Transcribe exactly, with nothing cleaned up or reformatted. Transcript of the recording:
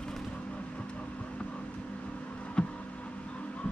(no speech)